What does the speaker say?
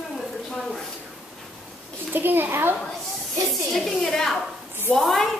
With her tongue right now? Sticking it out? Sticking it out. Why?